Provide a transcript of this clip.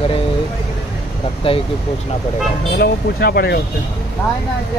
वगैरह रखता है कि पूछना पड़ेगा। मतलब वो पूछना पड़ेगा उससे।